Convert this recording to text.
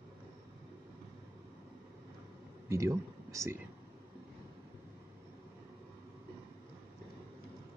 Video, let's see.